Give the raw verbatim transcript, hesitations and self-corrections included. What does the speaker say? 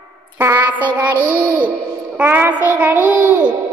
घ से घड़ी, घ से घड़ी।